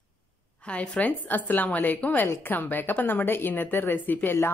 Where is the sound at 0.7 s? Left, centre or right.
Centre.